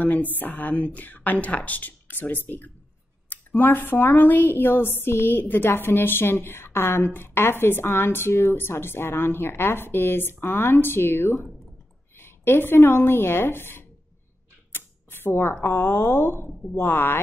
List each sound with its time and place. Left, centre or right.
0.0 s a woman's voice: left
14.7 s a sound: left
15.6 s speech: left